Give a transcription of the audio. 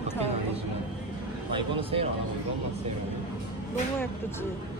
밖에는 아니지만. 아, 이거는 세일 안 하고 이것만 세일하고. 너무 예쁘지?